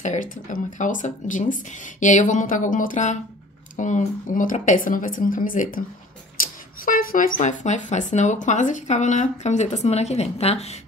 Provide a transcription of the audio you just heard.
Certo? É uma calça jeans. E aí eu vou montar com alguma outra peça, não vai ser com camiseta. Foi, foi, foi, foi, foi. Senão eu quase ficava na camiseta semana que vem, tá?